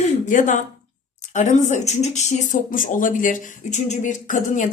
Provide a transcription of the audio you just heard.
Ya da aranıza üçüncü kişiyi sokmuş olabilir. Üçüncü bir kadın ya